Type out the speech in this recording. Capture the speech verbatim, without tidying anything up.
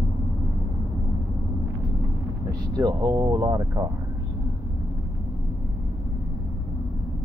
There's still a whole lot of cars.